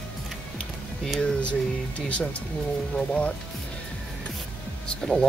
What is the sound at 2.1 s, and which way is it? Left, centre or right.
Speech, left.